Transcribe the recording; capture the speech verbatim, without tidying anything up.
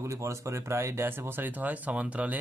পরস্পরের প্রায় ড্যাশে প্রসারিত হয়, সমান্তরালে।